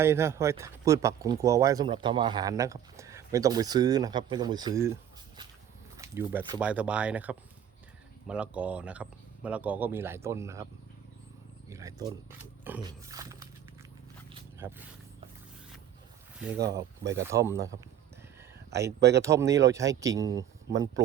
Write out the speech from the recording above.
นะไว้พืชผักสวนครัวไว้สำหรับทำอาหารนะครับ ไม่ต้องไปซื้อนะครับ ไม่ต้องไปซื้อ อยู่แบบสบายๆนะครับ มะละกอนะครับมะละกอก็มีหลายต้นนะครับ มีหลายต้น ครับ นี่ก็ใบกระท่อมนะครับ ไอใบกระท่อมนี้เราใช้กิ่งมันปลูก